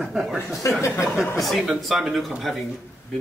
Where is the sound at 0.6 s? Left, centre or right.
Left.